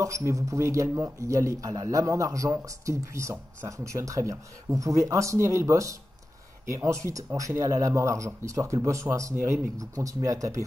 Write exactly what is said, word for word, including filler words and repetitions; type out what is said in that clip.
Mais vous pouvez également y aller à la lame en argent, style puissant. Ça fonctionne très bien. Vous pouvez incinérer le boss et ensuite enchaîner à la lame en argent, histoire que le boss soit incinéré mais que vous continuez à taper.